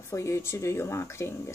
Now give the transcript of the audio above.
for you to do your marketing.